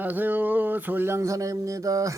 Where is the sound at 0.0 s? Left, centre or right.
Right.